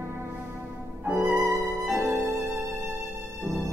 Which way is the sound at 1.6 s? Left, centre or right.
Right.